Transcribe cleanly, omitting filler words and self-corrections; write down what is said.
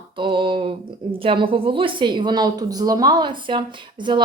То для мого волосся, і вона отут зламалася. Взяла.